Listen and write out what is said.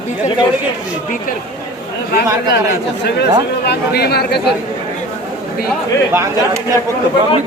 बी mark कर. बी. बांगर.